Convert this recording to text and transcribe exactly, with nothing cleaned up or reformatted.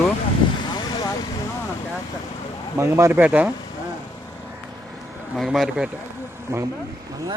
Mangamaripeta, Mangamaripeta, Manga.